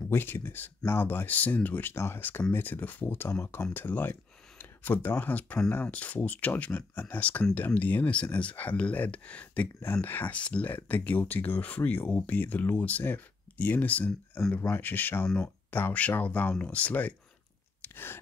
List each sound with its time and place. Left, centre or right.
0.1 s speech: left
17.8 s chewing: left